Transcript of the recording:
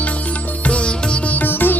(no speech)